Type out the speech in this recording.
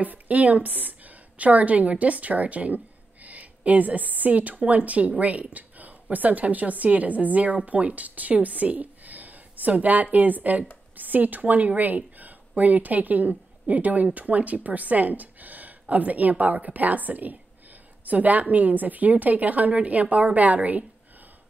Amps charging or discharging is a C20 rate, or sometimes you'll see it as a 0.2 C. So that is a C20 rate where you're doing 20% of the amp hour capacity. So that means if you take a 100 amp hour battery,